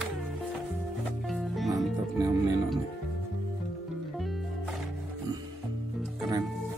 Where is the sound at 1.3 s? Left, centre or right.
Centre.